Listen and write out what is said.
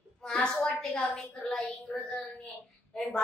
मग असं वाटते का आंबेडकरला इंग्रजांनी?